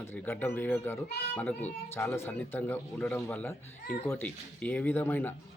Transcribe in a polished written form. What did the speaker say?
మంత్రి గడ్డం వివేక్ గారు మనకు చాలా సన్నిహితంగా ఉండడం వల్ల, ఇంకోటి ఏ విధమైన.